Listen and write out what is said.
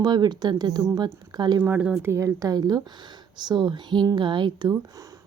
ಬಿಡ್ತಂತೆ, ತುಂಬ ಖಾಲಿ ಮಾಡ್ದು ಅಂತ ಹೇಳ್ತಾಯಿದ್ಲು. ಸೊ ಹಿಂಗಾಯಿತು.